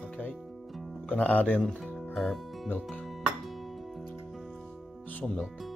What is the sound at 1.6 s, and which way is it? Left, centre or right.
Music, centre.